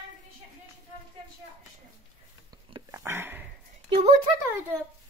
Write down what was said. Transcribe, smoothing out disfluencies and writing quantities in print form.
Güneşin tariflerini şey yapmıştım. Yumurta dövdüm.